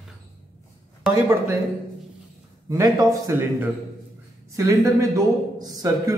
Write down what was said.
आगे बढ़ते हैं, net of cylinder. Cylinder में दो सर्कुलर